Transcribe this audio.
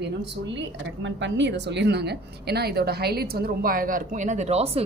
வேணும்னு சொல்லி ரெக்கமெண்ட் பண்ணி இதை சொல்லியிருந்தாங்க. ஏன்னா இதோட ஹைலைட்ஸ் வந்து ரொம்ப அழகாக இருக்கும். ஏன்னா இது ரா.